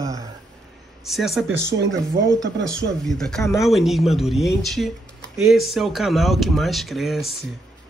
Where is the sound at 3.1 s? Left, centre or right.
Centre.